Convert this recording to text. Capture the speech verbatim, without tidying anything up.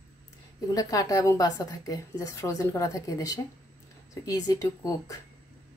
এগুলো কাটা এবং বাছা থাকে, জাস্ট ফ্রোজেন করা থাকে দেশে, so easy to cook.